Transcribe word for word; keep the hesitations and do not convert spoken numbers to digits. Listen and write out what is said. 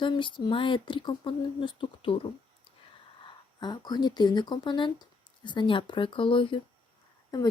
Має трикомпонентну структуру: когнітивний компонент – знання про екологію.